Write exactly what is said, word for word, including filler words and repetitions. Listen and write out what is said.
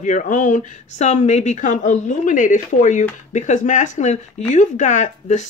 Your own. Some may become illuminated for you because masculine, you've got the